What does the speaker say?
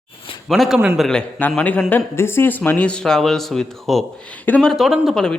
வணக்கம் நண்பர்களே, நான் Manikandan. This is Mani's travels with hope. இது மாதிரி தொடர்ந்து பல.